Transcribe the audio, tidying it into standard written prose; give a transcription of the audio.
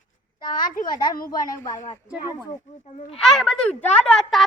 તમારથી વધારે હું ભણ્યો બાલવાટી. છોકરું તમે. આ બધું જાડો.